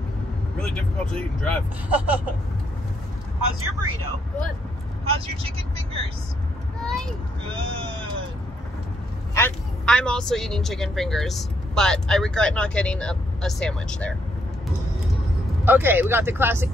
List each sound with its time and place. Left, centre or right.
0.6 s a woman's voice: centre
5.0 s speech: centre
6.8 s vehicle: centre
7.4 s speech: centre
9.3 s a woman's voice: centre
15.6 s speech: centre